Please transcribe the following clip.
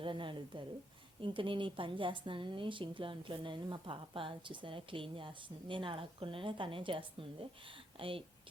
అని అడుగుతారు. ఇంకా నేను ఈ పని చేస్తున్నానని షింక్లో అంట్లోనని మా పాప చూసారా క్లీన్ చేస్తుంది. నేను అడగకుండానే తనే చేస్తుంది.